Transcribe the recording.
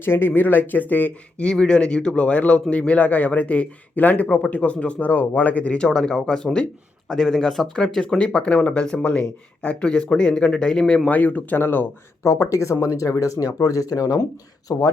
చేయండి. మీరు లైక్ చేస్తే ఈ వీడియో అనేది యూట్యూబ్లో వైరల్ అవుతుంది. మీలాగా ఎవరైతే ఇలాంటి ప్రాపర్టీ కోసం చూస్తున్నారో వాళ్ళకి ఇది రీచ్ అవ్వడానికి అవకాశం ఉంది. అదేవిధంగా సబ్స్క్రైబ్ చేసుకోండి, పక్కనే ఉన్న బెల్ సింబల్ని యాక్టివ్ చేసుకోండి. ఎందుకంటే డైలీ మేము మా యూట్యూబ్ ఛానల్లో ప్రాపర్టీకి సంబంధించిన వీడియోస్ని అప్లోడ్ చేస్తూనే ఉన్నాము. సో.